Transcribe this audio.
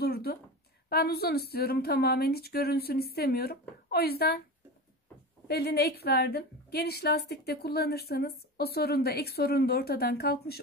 Olurdu. Ben uzun istiyorum, tamamen hiç görünsün istemiyorum. O yüzden beline ek verdim. Geniş lastik de kullanırsanız o sorun da, ek sorun da ortadan kalkmış.